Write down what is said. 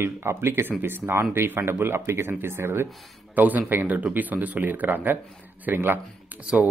Application fees, நான் refundable application ஃபீஸுங்கிறது 1500 rupees வந்து சொல்லியிருக்கிறாங்க. சரிங்களா? ஸோ.